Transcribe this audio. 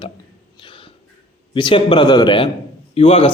ವಿಷಯಕ್ಕೆ ಬರೋದಾದರೆ, ಇವಾಗ.